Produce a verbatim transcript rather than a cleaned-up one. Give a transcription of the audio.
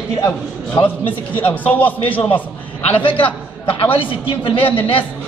كتير قوي، خلاص بتمسك كتير قوي. Psoas major muscle على فكرة في حوالي ستين في المية من الناس.